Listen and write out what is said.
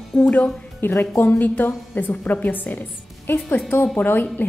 Oscuro y recóndito de sus propios seres. Esto es todo por hoy. Les